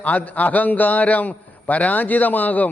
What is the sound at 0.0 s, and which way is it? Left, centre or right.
A man's voice, left.